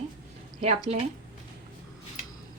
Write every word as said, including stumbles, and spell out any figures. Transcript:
हे आपले.